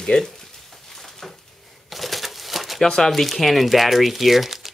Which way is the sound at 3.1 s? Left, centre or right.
Centre.